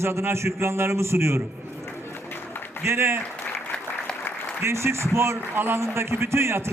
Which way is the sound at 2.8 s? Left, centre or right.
Right.